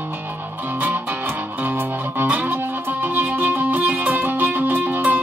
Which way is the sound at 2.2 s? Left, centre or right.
Right.